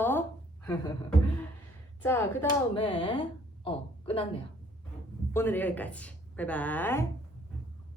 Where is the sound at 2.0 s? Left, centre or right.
Centre.